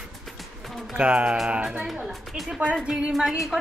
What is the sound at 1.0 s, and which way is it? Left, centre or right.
A woman's voice, right.